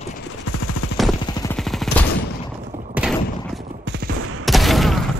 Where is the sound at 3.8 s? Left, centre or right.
Right.